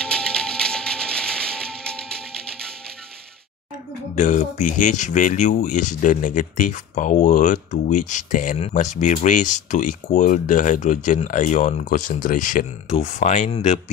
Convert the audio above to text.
The pH value is the negative power to which 10 must be raised to equal the hydrogen ion concentration. To find the